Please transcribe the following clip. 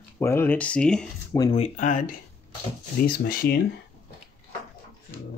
Well, let's see when we add this machine.